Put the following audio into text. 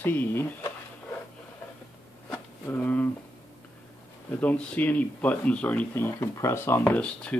See, I don't see any buttons or anything you can press on this to